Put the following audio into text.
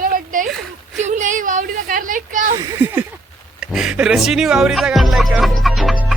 वाटतंय चिवल्याही वावडीला करलाय का? रशीनी वावरीचा काढलाय का?